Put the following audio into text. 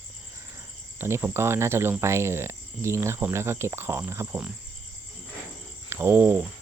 ตอนนี้ผมก็น่าจะลงไปยิงนะครับผมแล้วก็เก็บของนะครับผม โอ้